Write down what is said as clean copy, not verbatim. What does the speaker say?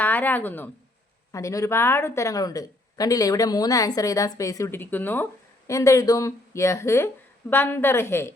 ആരാകുന്നു? അതിനൊരുപാട് ഉത്തരങ്ങളുണ്ട്. കണ്ടില്ലേ, ഇവിടെ 3 ആൻസർ എഴുതാൻ സ്പേസ് വിട്ടിരിക്കുന്നു. എന്തെഴുതും? യഹ് ബന്ദർ ഹേ.